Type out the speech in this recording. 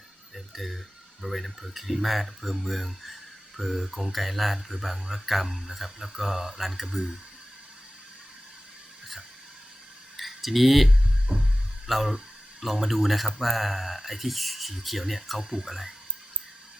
ในอำเภอบริเวณอำเภอคีรีมาศอำเภอเมือง อำเภอกงไกรลาศอำเภอบางระกำนะครับ แล้วก็ลานกระบือ นะครับ ทีนี้ เราลองมาดูนะครับว่าไอ้ที่สีเขียวเนี่ยเขาปลูกอะไร